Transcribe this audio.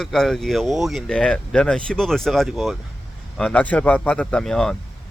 가격이 5억인데 내는 10억을 써가지고 낙찰 받았다면.